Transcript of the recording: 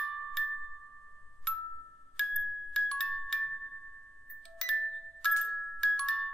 (no speech)